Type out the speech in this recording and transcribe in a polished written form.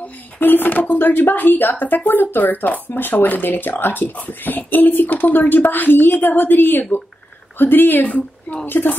Ele ficou com dor de barriga. Ó, tá até com o olho torto, ó. Vou achar o olho dele aqui, ó. Aqui. Ele ficou com dor de barriga, Rodrigo. Rodrigo, você tá